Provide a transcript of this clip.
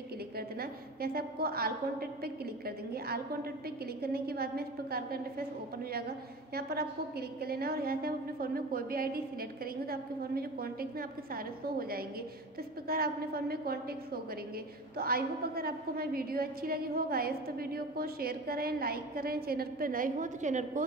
Click कर देना। जैसे आपको आल कॉन्टैक्ट पे क्लिक कर देंगे। आल कॉन्टैक्ट पे क्लिक करने के बाद में इस प्रकार का इंटरफेस ओपन हो जाएगा। यहाँ पर आपको क्लिक कर लेना और यहाँ से आप अपने फ़ोन में कोई भी आईडी सिलेक्ट करेंगे तो आपके फ़ोन में जो कॉन्टैक्ट हैं आपके सारे शो हो जाएंगे। तो इस प्रकार आप अपने फ़ोन में कॉन्टैक्ट शो करेंगे। तो I hope अगर आपको हमारी वीडियो अच्छी लगी हो गाइस तो वीडियो को शेयर करें, लाइक करें। चैनल पर नए हो तो चैनल को।